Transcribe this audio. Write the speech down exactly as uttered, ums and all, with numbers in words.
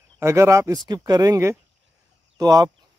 अगर आप स्किप करेंगे तो आप।